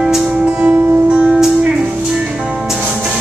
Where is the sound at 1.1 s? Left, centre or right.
Right.